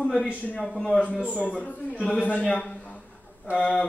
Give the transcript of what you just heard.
Рішення уповноваженої особи щодо визнання.